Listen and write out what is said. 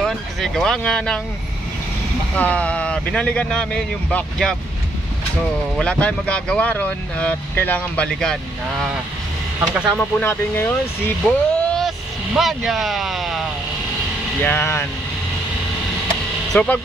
Kasi gawa nga ng binalikan namin yung back job. So wala tayong magagawa ron at kailangan balikan. Ang kasama po natin ngayon si Boss Manya. Yan. So pag